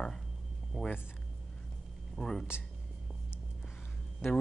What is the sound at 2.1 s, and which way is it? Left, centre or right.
Speech, centre.